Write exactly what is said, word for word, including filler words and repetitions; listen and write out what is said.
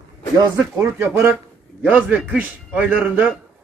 Yazlık konut yaparak yaz ve kış aylarında.